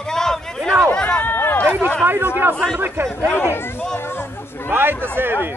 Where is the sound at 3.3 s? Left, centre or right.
Left.